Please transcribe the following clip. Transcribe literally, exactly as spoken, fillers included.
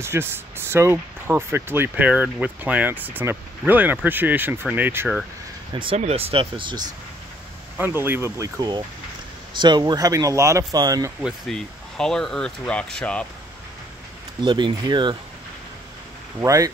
It's just so perfectly paired with plants. It's an, really an appreciation for nature. And some of this stuff is just unbelievably cool. So we're having a lot of fun with the Hollow Earth Rock Shop, living here right.